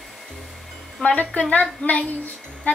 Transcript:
丸くなんない。な。